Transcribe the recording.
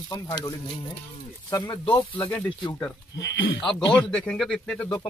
Pump hydraulic नहीं है, सब में दो लगे डिस्ट्रीब्यूटर। आप गौर से देखेंगे तो इतने दो पंप।